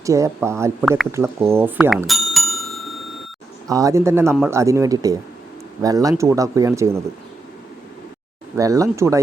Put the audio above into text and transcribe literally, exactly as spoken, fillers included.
ടേസ്റ്റിയായ പാൽപ്പൊടിയൊക്കെ ഇട്ടുള്ള കോഫിയാണ്. ആദ്യം തന്നെ നമ്മൾ അതിന് വേണ്ടിയിട്ട് വെള്ളം ചൂടാക്കുകയാണ് ചെയ്യുന്നത്. വെള്ളം ചൂടായി.